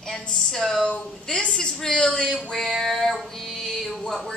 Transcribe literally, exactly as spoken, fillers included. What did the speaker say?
And so this is really where we, what we're